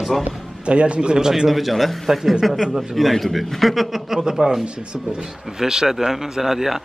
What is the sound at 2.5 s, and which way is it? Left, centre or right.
Speech, centre.